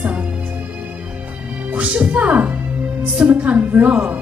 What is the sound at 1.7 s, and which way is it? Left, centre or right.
A woman's voice, right.